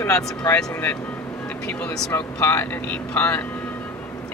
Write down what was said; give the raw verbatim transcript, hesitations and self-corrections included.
Not surprising that the people that smoke pot and eat pot.